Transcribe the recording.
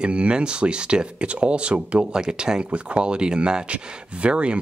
Immensely stiff. It's also built like a tank with quality to match. Very